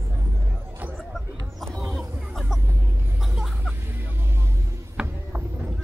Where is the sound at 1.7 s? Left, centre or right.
Right.